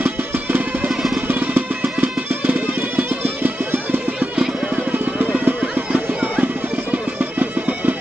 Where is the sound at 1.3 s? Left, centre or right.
Right.